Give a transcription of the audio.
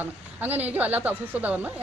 അങ്ങനെ എനിക്ക് വല്ലാത്ത അസ്വസ്ഥത വന്ന്.